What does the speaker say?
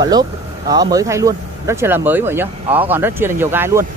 Lốp đó mới thay luôn, rất chi là mới mọi người nhá. Đó, còn rất chi là nhiều gai luôn.